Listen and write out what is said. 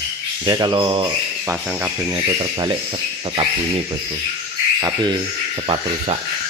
Dia kalau pasang kabelnya itu terbalik tetap bunyi bosku, tapi cepat rusak.